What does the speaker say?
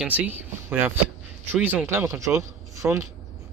You can see we have 3-zone climate control, front,